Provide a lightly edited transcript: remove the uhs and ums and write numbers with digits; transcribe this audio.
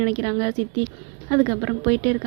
நினைக்கிறாங்க சித்தி. அதுக்கப்புறம் போயிட்டே இருக்காங்க.